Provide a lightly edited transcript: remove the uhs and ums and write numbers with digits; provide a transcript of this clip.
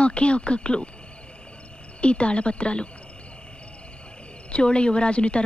ఒకే ఒక్క క్లూ, ఈ తాళపత్రాలు. చోళ యువరాజుని.